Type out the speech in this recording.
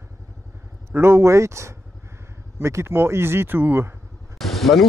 Low weight, make it more easy to. Manu.